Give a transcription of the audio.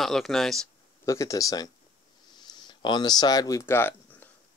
Not look nice? Look at this thing. On the side we've got